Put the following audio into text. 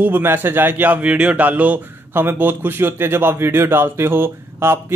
खूब मैसेज आए कि आप वीडियो डालो, हमें बहुत खुशी होती है जब आप वीडियो डालते हो, आपकी।